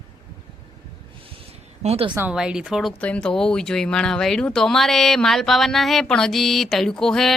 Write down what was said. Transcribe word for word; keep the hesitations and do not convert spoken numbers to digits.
હું તો સાવ વાયડી, થોડુંક તો એમ તો હોવું જોઈએ માણા વાયડું. તો અમારે માલ પાવાના હે, પણ હજી તડકો હે.